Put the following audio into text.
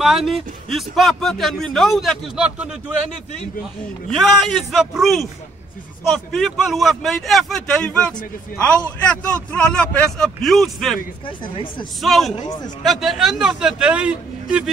Money, his puppet, and we know that he's not going to do anything. Here is the proof of people who have made affidavits how Athol Trollip has abused them. So, at the end of the day, if